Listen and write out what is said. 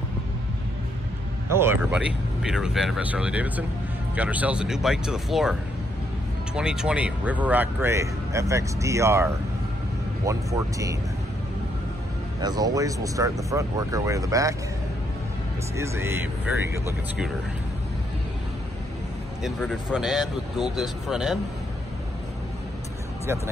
Hello everybody, Peter with Vandervest Harley-Davidson. Got ourselves a new bike to the floor. 2020 River Rock Gray FXDR 114. As always, we'll start in the front, work our way to the back. This is a very good looking scooter. Inverted front end with dual disc front end. It's got the